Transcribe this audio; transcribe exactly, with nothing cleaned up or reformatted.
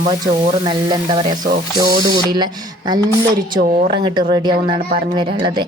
ചോറ് നല്ല എന്താ പറയുക, സോഫ്റ്റോട് കൂടിയുള്ള നല്ലൊരു ചോറങ്ങോട്ട് റെഡിയാവുമെന്നാണ് പറഞ്ഞു വരാനുള്ളത്.